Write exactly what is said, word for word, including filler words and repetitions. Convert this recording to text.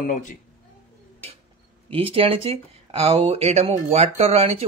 ବନଉଛି। ଇଷ୍ଟ ଆଣିଛି ଆଉ ଏଇଟା ମୁଁ ୱାଟର ଆଣିଛି।